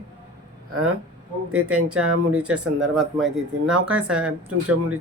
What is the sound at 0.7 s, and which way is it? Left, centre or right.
Speech, right.